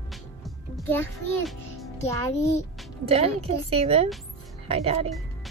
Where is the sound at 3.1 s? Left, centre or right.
Centre.